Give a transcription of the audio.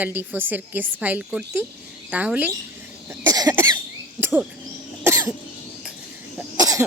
ডিভোর্সের case file করতি, তাহলে তোর।